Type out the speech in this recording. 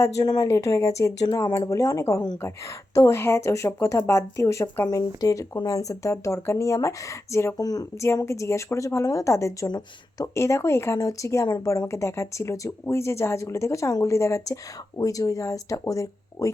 তার জন্য আমার লেট হয়ে গেছে, এর জন্য আমার বলে অনেক অহংকার। তো হ্যাঁ, ওসব কথা বাদ দিয়ে ওসব কমেন্টের কোনো অ্যান্সার দেওয়ার দরকার নেই আমার, যেরকম যে আমাকে জিজ্ঞেস করেছে ভালো মতো তাদের জন্য। তো এই দেখো এখানে হচ্ছে গিয়ে আমার বড় আমাকে দেখাচ্ছিল যে ওই যে জাহাজগুলো দেখেছো, আঙুল দিয়ে দেখাচ্ছে, ওই যে ওই জাহাজটা ওদের ওই।